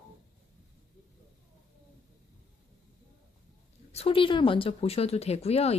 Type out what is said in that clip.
소리를 먼저 보셔도 되고요.